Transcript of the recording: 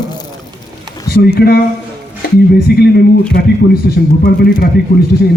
So ఇక్కడ ఈ basically మేము traffic police station, Bhupalpally traffic police station.